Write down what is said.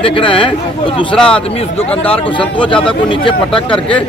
देख रहे हैं तो दूसरा आदमी उस दुकानदार को, संतोष यादव को नीचे पटक करके।